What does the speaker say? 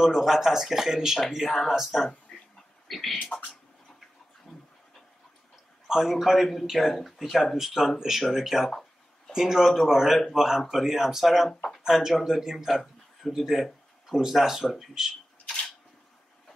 لغت هست که خیلی شبیه هم هستن. این کاری بود که یکی از دوستان اشاره کرد. این را دوباره با همکاری همسرم انجام دادیم در حدود 15 سال پیش.